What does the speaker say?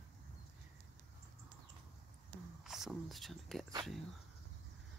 Oh, sun's trying to get through.